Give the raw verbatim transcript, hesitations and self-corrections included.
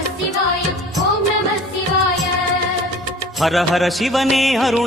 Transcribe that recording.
சிவாய ஓம் நம சிவாய. ஹர ஹர சிவனே அருண.